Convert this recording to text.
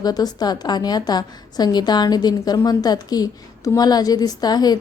बघत असतात आणि आता संगीता आणि दिनकर म्हणतात की तुम्हाला जे दिसतं आहे.